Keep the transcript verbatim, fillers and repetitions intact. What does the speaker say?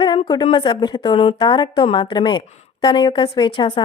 కేవలం కుటుంబ సభ్యులతోనూ తారక్తో మాత్రమే తన యొక్క స్వేచ్ఛా.